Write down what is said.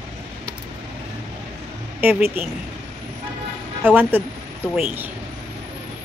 Everything. I wanted to weigh.